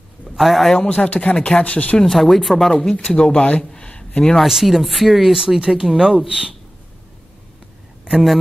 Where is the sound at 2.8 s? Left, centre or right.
Centre.